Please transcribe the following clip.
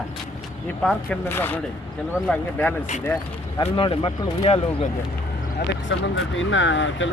ಈ ಪಾರ್ಕಲ್ಲೆಲ್ಲ ನೋಡಿ, ಕೆಲವೆಲ್ಲ ಹಂಗೆ ಬ್ಯಾಲೆನ್ಸ್ ಇದೆ. ಅಲ್ಲಿ ನೋಡಿ, ಮಕ್ಕಳು ಉಯ್ಯಾಲೆ ಹೋಗೋದು. ಅದಕ್ಕೆ ಸಂಬಂಧಪಟ್ಟ ಇನ್ನು ಕೆಲವು.